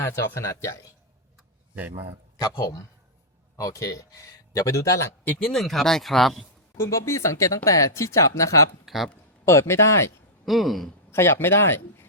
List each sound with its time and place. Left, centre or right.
0.0 s speech: left
2.4 s speech: left
5.4 s speech: centre
6.7 s speech: left
8.9 s speech: centre
9.5 s speech: left
10.4 s speech: centre
11.1 s speech: left